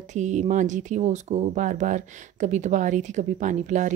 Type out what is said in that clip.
थी, मांझी थी, वो उसको बार बार कभी दबा रही थी, कभी पानी पिला रही।